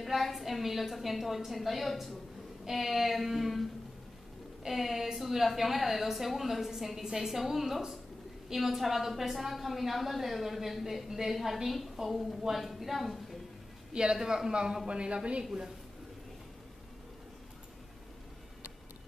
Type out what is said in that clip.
Prince en 1888. Su duración era de 2 segundos y 66 segundos y mostraba a dos personas caminando alrededor del jardín Howard Grange. Y ahora te vamos a poner la película.